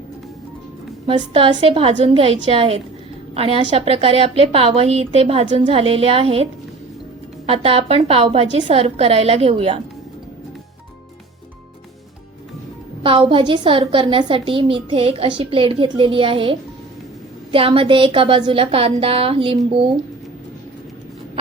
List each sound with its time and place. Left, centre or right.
1.1 s a woman's voice: right
13.0 s a woman's voice: right